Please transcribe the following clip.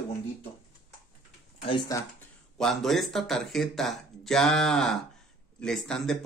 Segundito. Ahí está. Cuando esta tarjeta ya le están depositando.